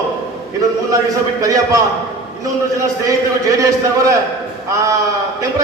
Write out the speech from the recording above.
ಇನ್ನೊಂದು 3-4 ದಿವಸ ಬಿಟ್ಟು ಕರಿಯಪ್ಪ. ಇನ್ನೊಂದು ಜನ ಸ್ನೇಹಿತರು JDS ನವರೇ.